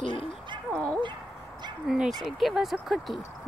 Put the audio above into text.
Oh, and they said, give us a cookie.